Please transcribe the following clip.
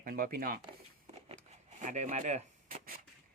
แม่นบ่พี่น้อง มาเด้อ มาเด้อ